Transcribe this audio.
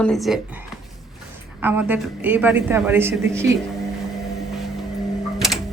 এই যে আমাদের এই বাড়িতে আবার এসে দেখি।